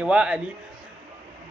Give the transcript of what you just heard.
Wa Ali.